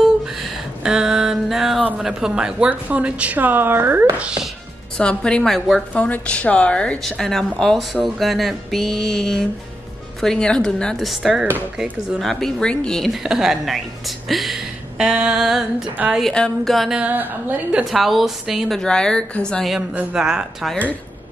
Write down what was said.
And now I'm gonna put my work phone to charge. So I'm putting my work phone to charge, and I'm also gonna be putting it on do not disturb, okay? Because do not be ringing at night. And I'm letting the towels stay in the dryer because I am that tired.